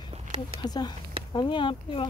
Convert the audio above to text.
가자. 아니야, 빨리 와.